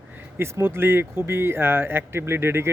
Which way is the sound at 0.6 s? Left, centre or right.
Right.